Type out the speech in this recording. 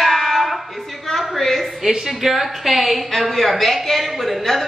It's your girl Chris. It's your girl Kay. And we are back at it with another